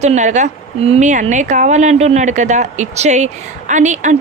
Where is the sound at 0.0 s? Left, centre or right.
Right.